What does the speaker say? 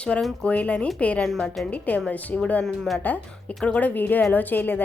కోయిల్ అని పేరు అనమాట అండి. శివుడు అనమాట. ఇక్కడ కూడా వీడియో అలో చేయలేదు.